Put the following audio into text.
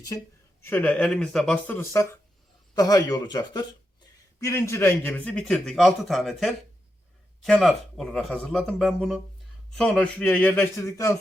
İçin şöyle elimizle bastırırsak daha iyi olacaktır. Birinci rengimizi bitirdik. 6 tane tel kenar olarak hazırladım ben bunu. Sonra şuraya yerleştirdikten